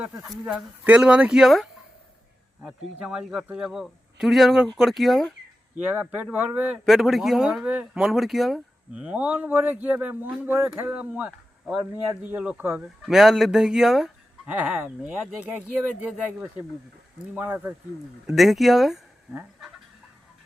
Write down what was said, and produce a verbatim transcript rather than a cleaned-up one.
করতে সুবিধা হবে। তেল মানে কি হবে? হ্যাঁ, চুরি চামারি করতে যাবো। চুরি চামারি করে- করে কি হবে? কি হবে? পেট ভরবে। পেট ভরে কি হবে? মন ভরবে। মন ভরে কি হবে? মন ভরে কি হবে? মন ভরে খেলে ম- আবার মেয়ের দিকে লক্ষ্য হবে। মেয়ার দেখে কি হবে? হ্যাঁ হ্যাঁ, মেয়া দেখে কি হবে? যে দেখবে সে বুঝবে, নিমালা তার কি বুঝবে? দেখে কি হবে? হ্যাঁ।